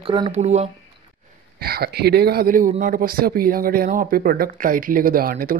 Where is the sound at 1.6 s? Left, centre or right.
Right.